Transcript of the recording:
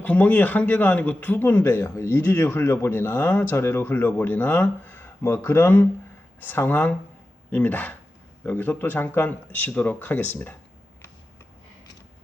구멍이 한 개가 아니고 두 군데예요. 이리로 흘려버리나 저리로 흘려버리나 뭐 그런 상황입니다. 여기서 또 잠깐 쉬도록 하겠습니다.